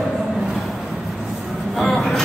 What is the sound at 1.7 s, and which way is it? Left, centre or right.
Vehicle, centre.